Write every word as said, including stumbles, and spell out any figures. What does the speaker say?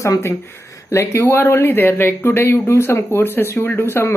Something. Like you are only there. Like today you do some courses, you will do some.